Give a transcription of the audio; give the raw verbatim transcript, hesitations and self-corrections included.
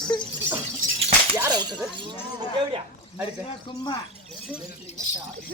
யார விட்டது? எப்படியா? சும்மா.